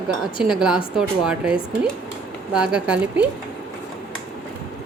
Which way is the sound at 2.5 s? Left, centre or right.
Centre.